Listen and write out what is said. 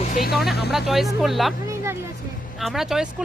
সেই কারণে আমরা চয়েস করলাম।